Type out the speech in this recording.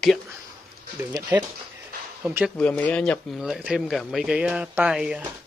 Kiện đều nhận hết. Hôm trước vừa mới nhập lại thêm cả mấy cái tai.